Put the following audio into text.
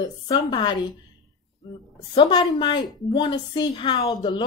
Somebody might want to see how the